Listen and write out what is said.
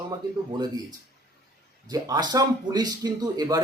শর্মা কিন্তু বলে দিয়েছে যে আসাম পুলিশ কিন্তু এবারে।